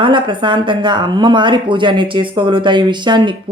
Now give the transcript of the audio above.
ప్రశాంతంగా అమ్మవారి పూజ అనేది చేసుకోగలుగుతారు. ఈ విషయాన్ని.